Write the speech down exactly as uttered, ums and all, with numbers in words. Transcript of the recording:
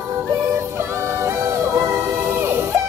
Be far away.